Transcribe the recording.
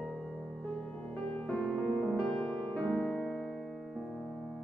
(no speech)